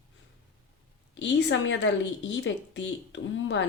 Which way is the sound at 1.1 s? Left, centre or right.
Left.